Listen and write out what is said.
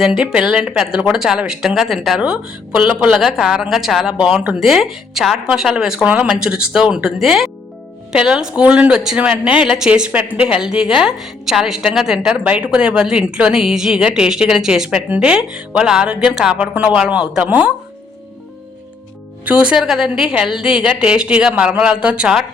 అండి. పిల్లలంటే పెద్దలు కూడా చాలా ఇష్టంగా తింటారు. పుల్ల పుల్లగా కారంగా చాలా బాగుంటుంది. చాట్ మసాలా వేసుకోవడం వల్ల మంచి రుచితో ఉంటుంది. పిల్లలు స్కూల్ నుండి వచ్చిన వెంటనే ఇలా చేసి పెట్టండి, హెల్తీగా చాలా ఇష్టంగా తింటారు. బయట కొనే బదులు ఇంట్లోనే ఈజీగా టేస్టీగా చేసి పెట్టండి. వాళ్ళ ఆరోగ్యం కాపాడుకున్న వాళ్ళం అవుతాము. చూసారు కదండి, హెల్తీగా టేస్టీగా మరమరాలతో చాట్.